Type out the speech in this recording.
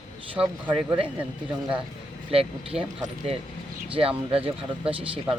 সব ঘরে ঘরে যেন তিরঙ্গা ফ্ল্যাগ উঠিয়ে ভারতের যে আমরা যে ভারতবাসী, সেই ভারত।